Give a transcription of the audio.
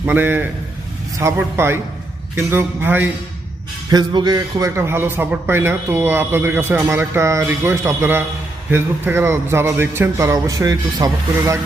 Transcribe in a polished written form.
মানে সাপোর্ট পাই, কিন্তু ভাই ফেসবুকে খুব একটা ভালো সাপোর্ট পাই না। তো আপনাদের কাছে আমার একটা রিকোয়েস্ট, আপনারা ফেসবুক থেকে যারা দেখছেন তারা অবশ্যই একটু সাপোর্ট করে রাখবেন।